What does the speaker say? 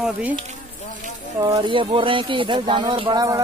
अभी। और ये बोल रहे हैं कि इधर जानवर बड़ा बड़ा।